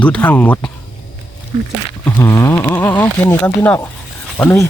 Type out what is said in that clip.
ดูทั้งหมด นี่จ้ะ อื้อหือแค่นี้ครับพี่น้องวันนี้